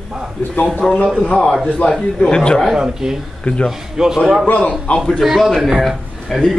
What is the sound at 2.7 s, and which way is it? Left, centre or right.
Speech, centre.